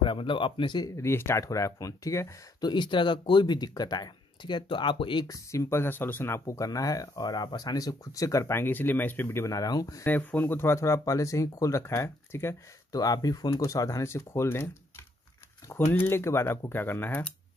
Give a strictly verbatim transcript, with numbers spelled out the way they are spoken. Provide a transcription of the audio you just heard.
मतलब अपने से रीस्टार्ट हो रहा है फ़ोन, ठीक है। तो इस तरह का कोई भी दिक्कत आए, ठीक है, तो आपको एक सिंपल सा सॉल्यूशन आपको करना है और आप आसानी से खुद से कर पाएंगे, इसलिए मैं इस पर वीडियो बना रहा हूँ। मैंने फ़ोन को थोड़ा थोड़ा पहले से ही खोल रखा है, ठीक है, तो आप भी फ़ोन को सावधानी से खोल लें। खोलने के बाद आपको क्या करना है,